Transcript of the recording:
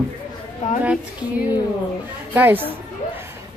That's cute. Guys.